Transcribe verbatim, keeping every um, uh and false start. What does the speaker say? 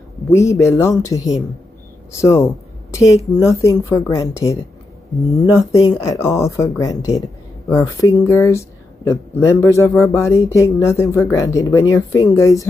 We belong to Him. So take nothing for granted. Nothing at all for granted. Our fingers, the members of our body, take nothing for granted. When your finger is